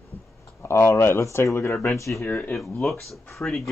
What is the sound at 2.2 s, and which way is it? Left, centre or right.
Speech, left.